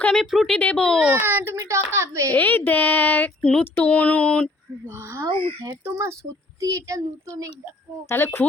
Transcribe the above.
আমি ফ্রুটি দেবো। না, তুমি ঠকাবে। এই দেখ নতুন। ওয়াও, হ্যাঁ তো মা, সত্যি এটা নতুন, এই দেখো। তাহলে খুব।